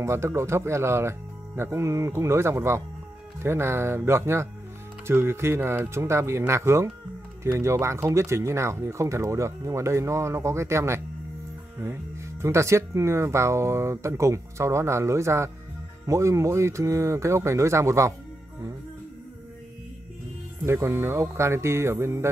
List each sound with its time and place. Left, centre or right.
0.0 s speech: right
20.6 s speech: right